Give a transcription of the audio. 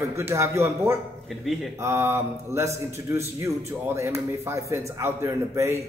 Good to have you on board. Good to be here. Let's introduce you to all the MMA fight fans out there in the Bay.